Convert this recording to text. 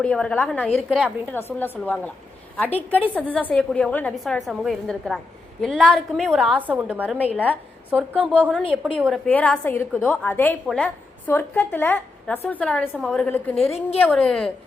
செய்யக்கூடியவர்களாக நான் இருக்கிறேன் அப்படின்ட்டு ரசூலுல்லாஹ் சொல்லுவாங்களாம். அடிக்கடி சஜிதா செய்யக்கூடியவங்களும் நபி ஸல்லல்லாஹு அலைஹி வஸல்லம் இருந்திருக்கிறாங்க. எல்லாருக்குமே ஒரு ஆசை உண்டு, மறுமையில சொர்க்கம் போகணும்னு எப்படி ஒரு பேராசை இருக்குதோ அதே போல சொர்க்கத்துல ரசூல் ஸல்லல்லாஹு அலைஹி வஸல்லம் அவர்களுக்கு நெருங்கிய ஒரு